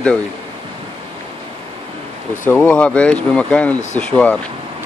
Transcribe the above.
يدوي، وسووها بايش؟ بمكان الاستشوار.